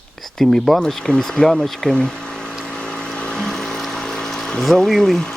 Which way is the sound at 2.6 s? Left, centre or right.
Centre.